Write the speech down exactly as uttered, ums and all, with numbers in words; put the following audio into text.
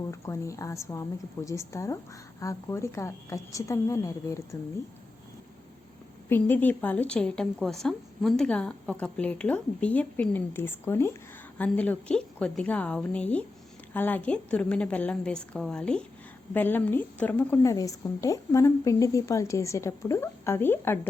కోరుకొని ఆ స్వామికి పూజిస్తారో ఆ కోరిక ఖచ్చితంగా నెరవేరుతుంది. పిండి దీపాలు చేయటం కోసం ముందుగా ఒక ప్లేట్లో బియ్యం పిండిని తీసుకొని అందులోకి కొద్దిగా ఆవు నెయ్యి, అలాగే తురిమిన బెల్లం వేసుకోవాలి. బెల్లంని తురమకుండా వేసుకుంటే మనం పిండి దీపాలు చేసేటప్పుడు అవి అడ్డు.